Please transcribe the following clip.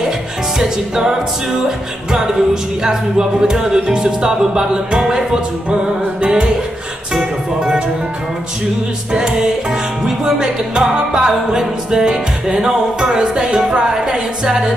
Said she'd love to rendezvous. She asked me what we were gonna do. So stop a bottle of Moet for to Monday. Took her for a drink on Tuesday. We were making love by Wednesday. Then on Thursday and Friday and Saturday.